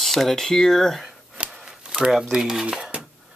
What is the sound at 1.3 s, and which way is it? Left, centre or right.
Chopping, centre.